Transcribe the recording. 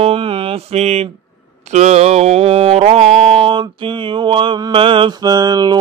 في التوراة ومثلهم.